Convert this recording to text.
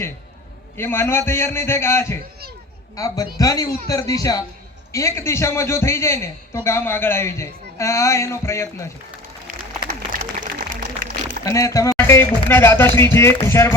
એ માનવા તૈયાર નહીં થાય કે આ છે. આ બધાની ઉત્તર દિશા એક દિશામાં જો થઈ જાય ને તો ગામ આગળ આવી જાય. આ એનો પ્રયત્ન છે. અને તમે માટે બુકના દાતાશ્રી છે તુષાર.